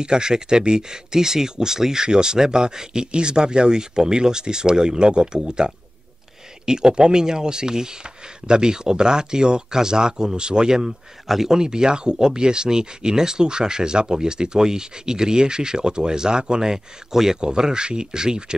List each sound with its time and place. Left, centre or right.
0.0 s speech: right
6.6 s speech: right
11.2 s speech: centre
11.5 s speech: right